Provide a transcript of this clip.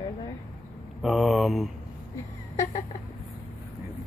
There.